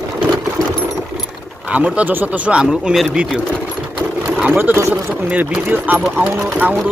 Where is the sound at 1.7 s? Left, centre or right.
Right.